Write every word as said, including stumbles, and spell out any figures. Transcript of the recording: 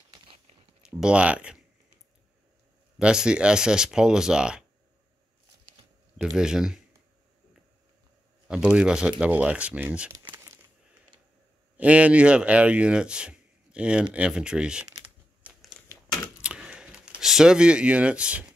Black. That's the S S Polizei division. I believe that's what double X means. And you have air units and infantries. Soviet units.